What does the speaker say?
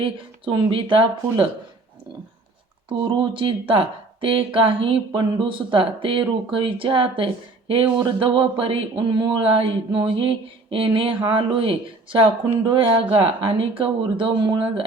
चुंबिता फुल. तुरुचिता ते कांहीं पंडुसुता ते रुखीच्या ते. हे ऊर्ध्व परी उन्मूळा नोहे येणे हा लोहे. शाखुंडोया गा आणिक ऊर्ध्व मूळ.